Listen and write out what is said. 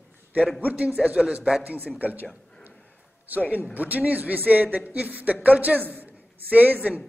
There are good things as well as bad things in culture. So in Bhutanese, we say that if the culture says and